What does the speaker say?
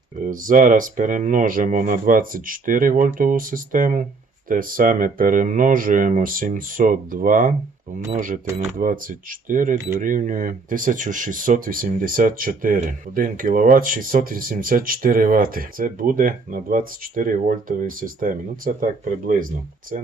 Зараз перемножимо на 24 вольтову систему. Те саме перемножуємо 702 помножити на 24 дорівнює 1684. 1 кВт 684 Вт. Це буде на 24 вольтовій системі. Ну, це так приблизно. Це